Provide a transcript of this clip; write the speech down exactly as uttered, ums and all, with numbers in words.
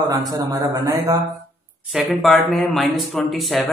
और आंसर हमारा वन आएगा। सेकंड पार्ट में है minus twenty seven.